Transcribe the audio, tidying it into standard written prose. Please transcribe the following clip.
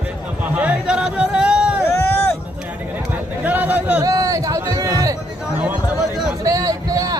इधर आ जाओ रे, इधर आ जाओ, इधर. इकडे या, इकडे या.